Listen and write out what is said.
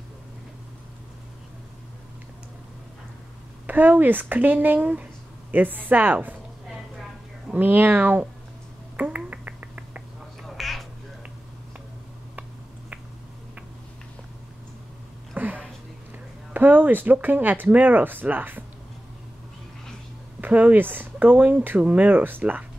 Pearl is cleaning itself. Meow. Pearl is looking at Miroslav. Pearl is going to Miroslav.